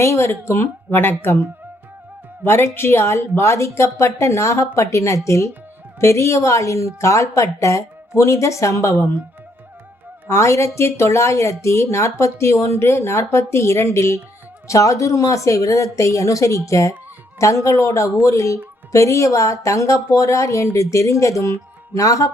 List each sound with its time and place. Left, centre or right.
0.0 s a woman's voice: left
2.4 s a woman's voice: left
10.2 s a woman's voice: left